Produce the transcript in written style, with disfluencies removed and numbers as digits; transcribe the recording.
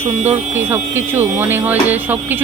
সুন্দর কি সব কিছু মনে হয় যে সব কিছু।